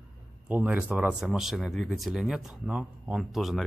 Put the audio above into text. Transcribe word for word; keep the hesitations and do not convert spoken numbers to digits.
Полная реставрация машины, двигателя нет, но он тоже на